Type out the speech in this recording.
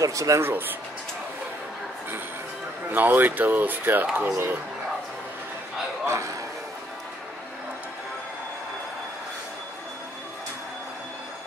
Cărțile în jos. No, uite-vă, stea acolo.